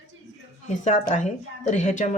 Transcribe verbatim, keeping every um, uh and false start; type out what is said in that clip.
हे सात आहे, तर ह्याच्यामध्ये.